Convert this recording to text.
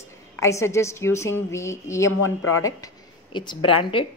I suggest using the EM1 product. It's branded.